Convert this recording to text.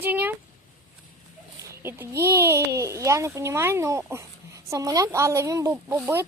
І тоді я не розумію, ну, самолёт, але він був побитий.